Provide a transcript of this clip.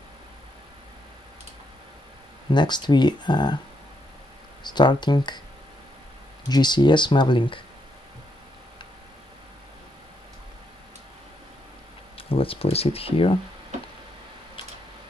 Next we starting GCS Mavlink. Let's place it here.